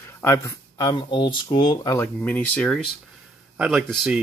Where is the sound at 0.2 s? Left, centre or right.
Centre.